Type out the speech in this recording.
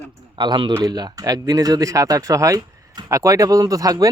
আলহামদুলিল্লাহ। একদিনে যদি 700-800 হয়, আর কয়টা পর্যন্ত থাকবেন?